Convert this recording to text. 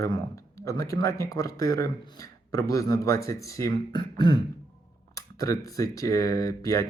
Ремонт. Однокімнатні квартири приблизно 27-35.